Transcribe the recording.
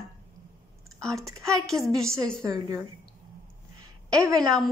Artık herkes bir şey söylüyor. Evvela.